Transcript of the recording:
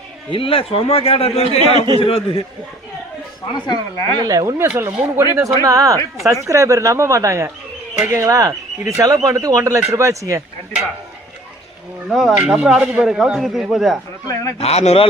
இல்ல, சும்மா கேட்டா வந்து. பணம் செலவு இல்ல. இல்ல இல்ல, உண்மையா சொல்ல, 3 கோடி தான் சொன்னா சப்ஸ்கிரைபர் நம்ப மாட்டாங்க. ஓகேங்களா? இது செலவு பண்றதுக்கு 1.5 லட்ச ரூபாய் ஆச்சுங்க. கண்டிப்பா. அப்புறம் அடுத்து பாரு, கவுத்துக்கிறதுக்கு போகுது. 600.